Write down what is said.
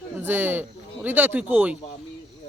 যে হৃদয় তুই কই?